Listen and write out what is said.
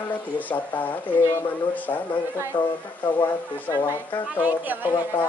รถิ สัตถา เทวะมะนุสสานัง พุทโธ ภะคะวาติ สวากขาโต ภะคะวะตา